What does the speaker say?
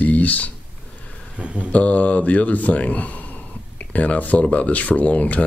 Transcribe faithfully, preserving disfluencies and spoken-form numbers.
Uh, the other thing, and I've thought about this for a long time.